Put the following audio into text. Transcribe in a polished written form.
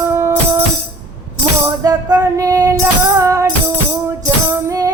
લોલ. મોદકને લાડુ જમે.